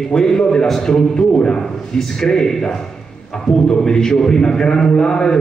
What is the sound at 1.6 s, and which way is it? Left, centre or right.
A man's voice, centre.